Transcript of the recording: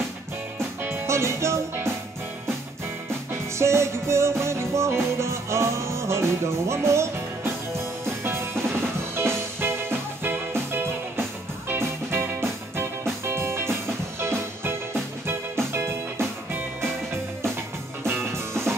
Honey, don't say you will when you won't. Honey, don't. One more.